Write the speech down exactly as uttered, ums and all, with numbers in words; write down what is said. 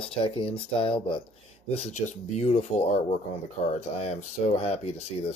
Aztecian style, but this is just beautiful artwork on the cards. I am so happy to see this.